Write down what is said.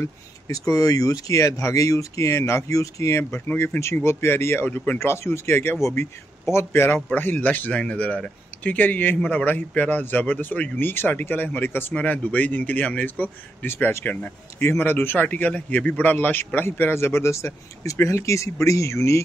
इसको यूज़ किया है, धागे यूज़ किए हैं, नख यूज़ किए हैं, बटनों की फिनिशिंग बहुत प्यारी है और जो कंट्रास्ट यूज़ किया गया वो भी बहुत प्यारा, बड़ा ही लश डिज़ाइन नज़र आ रहा है। ठीक है, ये हमारा बड़ा ही प्यारा ज़बरदस्त और यूनिक सा आर्टिकल है। हमारे कस्टमर हैं दुबई, जिनके लिए हमने इसको डिस्पैच करना है। ये हमारा दूसरा आर्टिकल है, ये भी बड़ा लश, बड़ा ही प्यारा ज़बरदस्त है। इस पर हल्की सी बड़ी ही यूनिक।